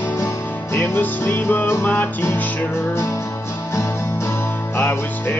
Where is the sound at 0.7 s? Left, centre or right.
Left.